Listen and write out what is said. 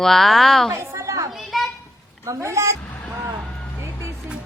Wow. Isa lang. Ma'am Lilet. ATC.